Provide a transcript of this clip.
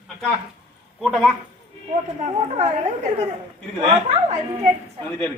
அக்கா, கூட்டமா இருக்குது? வந்துட்டே இருக்கு.